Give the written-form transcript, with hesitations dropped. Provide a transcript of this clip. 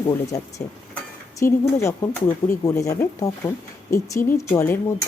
গলে যাচ্ছে। চিনিগুলো যখন পুরোপুরি গলে যাবে তখন এই চিনির জলের মধ্যে।